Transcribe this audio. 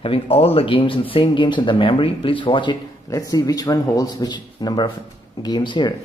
Having all the games and same games in the memory. Please watch it. Let's see which one holds which number of games here.